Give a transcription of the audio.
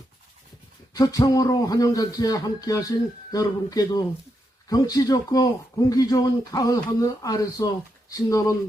초청으로 환영잔치에 함께하신 여러분께도 경치 좋고 공기 좋은 가을 하늘 아래서 신나는.